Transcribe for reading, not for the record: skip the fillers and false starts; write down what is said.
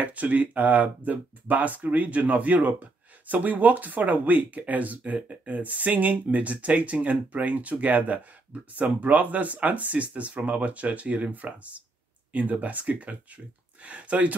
Actually, the Basque region of Europe. So we walked for a week as singing, meditating, and praying together. Some brothers and sisters from our church here in France, in the Basque country. So it